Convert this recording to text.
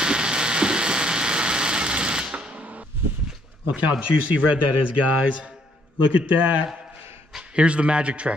Look how juicy red that is, guys. Look at that. Here's the magic trick.